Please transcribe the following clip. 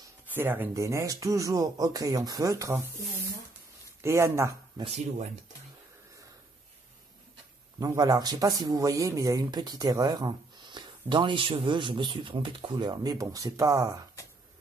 C'est la Reine des Neiges, toujours au crayon feutre. Et Anna. Et Anna. Merci Louane. Donc voilà, je ne sais pas si vous voyez, mais il y a une petite erreur. Dans les cheveux, je me suis trompé de couleur. Mais bon, c'est pas...